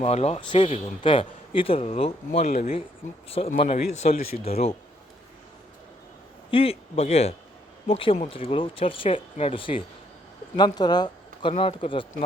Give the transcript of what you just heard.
ಸೇರಿದಂತೆ ಇತರರು ಮನವಿ ಸಲ್ಲಿಸಿದ್ದರು. ಈ ಬಗ್ಗೆ ಮುಖ್ಯಮಂತ್ರಿಗಳು ಚರ್ಚೆ ನಡೆಸಿ ನಂತರ ಕರ್ನಾಟಕ ರತ್ನ.